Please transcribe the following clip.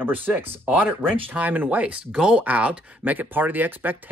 Number 6, audit wrench time and waste. Go out, make it part of the expectation.